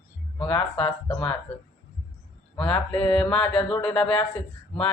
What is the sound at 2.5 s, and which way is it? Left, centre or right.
Speech, centre.